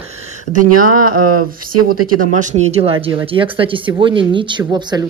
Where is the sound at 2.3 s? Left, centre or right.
Right.